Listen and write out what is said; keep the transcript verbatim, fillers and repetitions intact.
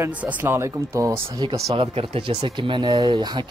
Friends अस्सलाम वालेकुम। तो सभी का स्वागत करते हैं। जैसे कि मैंने यहाँ की।